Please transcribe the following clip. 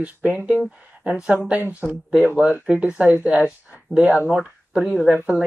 Painting, and sometimes they were criticized as they are not pre-Raphaelite.